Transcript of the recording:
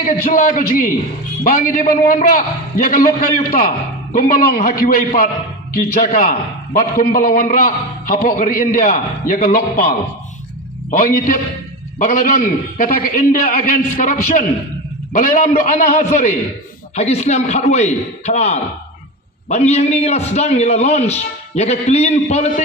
Ke jela ko jingi bangi de ban wanra ya ka Lokayukta kumbalong hakiwei pat ki jaka bat kumbala wanra hapok kari India ya ka Lokpal. Hoi ngitip bakaladon kata ke India Against Corruption balailam do Anna Hazare hagi snam khatwei khalar ban ngi hang ni la sedang ngila launch ya ka clean politics.